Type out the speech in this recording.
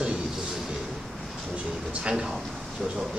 这里就是给同学一个参考，就是说。